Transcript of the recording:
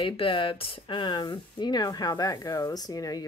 But you know how that goes. You know, you